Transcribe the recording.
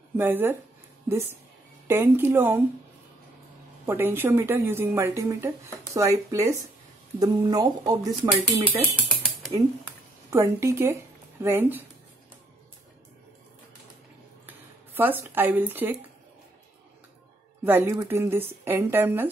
Measure this 10 kiloohm potentiometer using multimeter. So I place the knob of this multimeter in 20K range. First I will check value between this end terminal.